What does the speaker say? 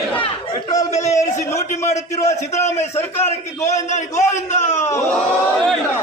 Petrol ಬೆಲೆ ಏರಿಸಿ ಲೂಟಿ ಮಾಡುತ್ತಿರುವ ಸಿದ್ದರಾಮಯ್ಯ ಸರ್ಕಾರಕ್ಕೆ ಗೋವಿಂದ ಗೋವಿಂದ.